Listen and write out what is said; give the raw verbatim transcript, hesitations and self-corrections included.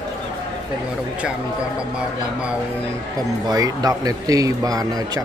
កំពុងរងចាំមិនទាន់ដល់ម៉ោងម៉ោងប្រាំបីដប់នាទីបានចាប់។